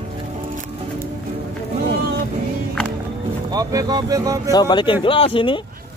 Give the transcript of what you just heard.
Kopi, kopi, kopi. Saya balikin gelas ini.